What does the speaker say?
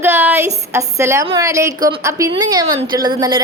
Guys, അസ്സലാമു അലൈക്കും. അപ്പം ഇന്ന് ഞാൻ വന്നിട്ടുള്ളത് നല്ലൊരു